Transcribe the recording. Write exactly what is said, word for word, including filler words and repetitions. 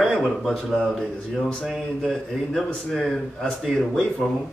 Ran with a bunch of loud niggas, you know what I'm saying? That ain't never saying I stayed away from them.